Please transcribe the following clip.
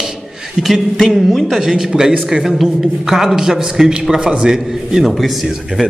E que tem muita gente por aí escrevendo um bocado de JavaScript para fazer e não precisa. Quer ver?